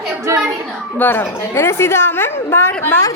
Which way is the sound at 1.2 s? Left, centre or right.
Left.